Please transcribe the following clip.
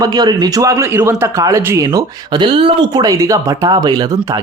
ಬಗ್ಗೆ ಅವ್ರಿಗೆ ನಿಜವಾಗ್ಲೂ ಇರುವಂತ ಕಾಳಜಿ ಏನು, ಅದೆಲ್ಲವೂ ಕೂಡ ಇದೀಗ ಬಟಾ ಬೈಲದಂತಾಗಿದೆ.